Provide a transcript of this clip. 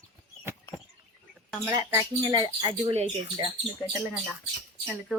നമ്മളെ പാക്കിംഗ് എല്ലാം അടിപൊളിയായിട്ടുണ്ട്. കെട്ടെല്ലാം കണ്ടാ നല്ല.